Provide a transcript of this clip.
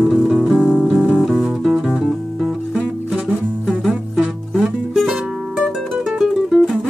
(no speech)